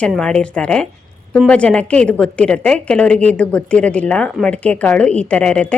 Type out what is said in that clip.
ಮಾಡಿರ್ತಾರೆ. ತುಂಬ ಜನಕ್ಕೆ ಇದು ಗೊತ್ತಿರುತ್ತೆ, ಕೆಲವರಿಗೆ ಇದು ಗೊತ್ತಿರೋದಿಲ್ಲ. ಮಡಿಕೆ ಕಾಳು ಈ ಥರ ಇರುತ್ತೆ.